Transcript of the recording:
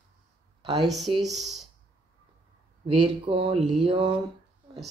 Pisces, Virgo, Leo.